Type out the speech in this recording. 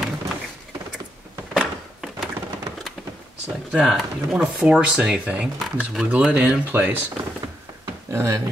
It's like that. You don't want to force anything. Just wiggle it in place. And then